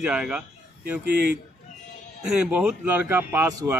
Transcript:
जाएगा, क्योंकि बहुत लड़का पास हुआ।